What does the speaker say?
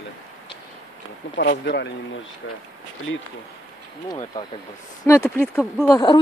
Вот, ну, поразбирали немножечко плитку. Ну, это как бы. Но эта плитка была.